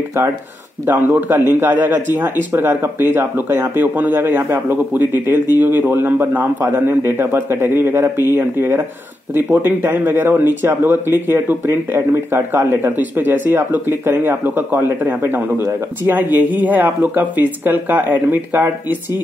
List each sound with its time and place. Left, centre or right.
0.8 s a man's voice: right